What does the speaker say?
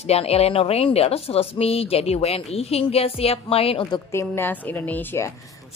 Dan Eliano Reijnders resmi jadi WNI hingga siap main untuk Timnas Indonesia.